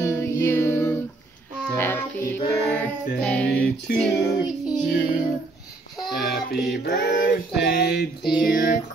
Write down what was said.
You. Happy birthday to you. Happy birthday, dear.